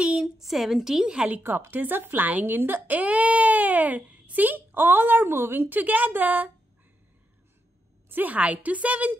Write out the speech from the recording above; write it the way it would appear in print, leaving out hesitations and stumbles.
17 helicopters are flying in the air. See, all are moving together. Say hi to 17.